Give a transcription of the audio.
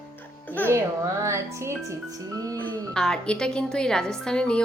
এ মা, ছি ছি ছি। আর এটা কিন্তু এই রাজস্থানের নিয়ম।